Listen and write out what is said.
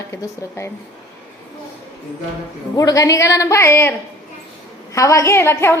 बाकी दुसरं काय नाही. गुडघा निघाला ना बाहेर, हवा घ्यायला ठेवला.